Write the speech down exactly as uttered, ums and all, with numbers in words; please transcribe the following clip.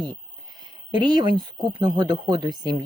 Рівень сукупного доходу сім'ї.